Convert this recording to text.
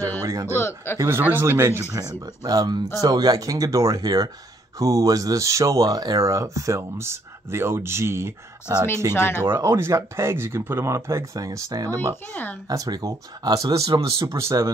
What are you going to do? Look, okay, he was originally made in Japan, but so we got King Ghidorah here, who was the Showa era films, the OG King Ghidorah. Oh, and he's got pegs. You can put him on a peg thing and stand him up. You can. That's pretty cool. So this is from the Super 7.